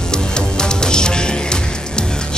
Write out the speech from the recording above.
(no speech)